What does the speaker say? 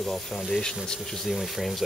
All Foundationists, which is the only frames